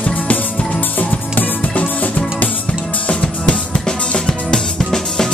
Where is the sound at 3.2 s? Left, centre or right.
Centre.